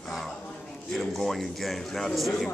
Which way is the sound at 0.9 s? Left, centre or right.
Centre.